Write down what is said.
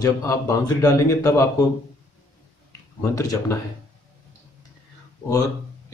जब आप बांसुरी डालेंगे तब आपको मंत्र जपना है। और।